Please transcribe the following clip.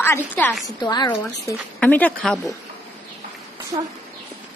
আরেকটা আছে তো, আরো আছে। আমি এটা খাবো।